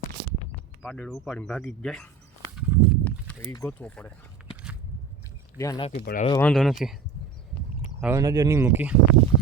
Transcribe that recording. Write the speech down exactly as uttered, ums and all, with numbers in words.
પાડેડો ઉપાડીને ભાગી જ જાય, તો એ ગોતવો પડે, ધ્યાન રાખવી પડે. હવે વાંધો નથી, હવે નજર નહીં મૂકી.